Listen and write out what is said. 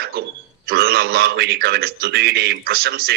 തുടർന്ന് അള്ളാഹു എനിക്ക് അവന്റെ സ്തുതിയുടെയും പ്രശംസ.